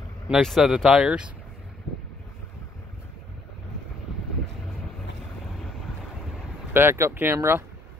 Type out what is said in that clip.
Nice set of tires. Backup camera.